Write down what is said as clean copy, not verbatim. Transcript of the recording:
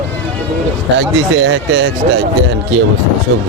Strike দিছে একটা এক স্ট্রাইক, দেখেন কি অবস্থা সবজি।